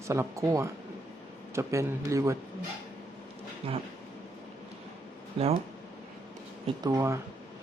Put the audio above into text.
สลับขั้ว จะเป็น reverse นะครับ แล้ว ไอตัว